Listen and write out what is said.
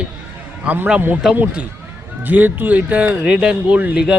আমরা মোটামুটি যেহেতু এটা red and gold.